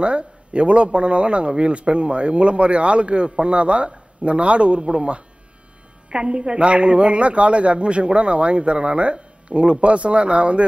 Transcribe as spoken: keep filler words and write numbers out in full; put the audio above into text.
எவ்வளோ பண்ணனாலும் நாங்கள் wheel spend உங்களை மாதிரி ஆளுக்கு பண்ணாதான் இந்த நாடு உருப்படுமா. கண்டிப்பா. நான் உங்களுக்கு வேணும்னா காலேஜ் அட்மிஷன் கூட நான் வாங்கி தரேன். நான் உங்களுக்கு பர்சனலாக நான் வந்து.